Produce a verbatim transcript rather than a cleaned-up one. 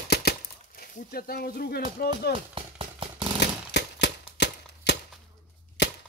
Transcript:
Kuća tamo druga na prozor.